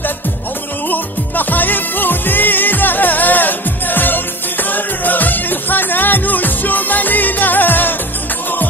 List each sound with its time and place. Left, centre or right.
0.8 s music: left